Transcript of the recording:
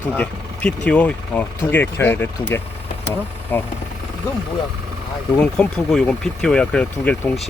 두 개. PTO 두 개 켜야 돼, 두 개. 어. 이건 뭐야? 아, 요건 comp고 요건 PTO야. 그래 두 개를 동시에.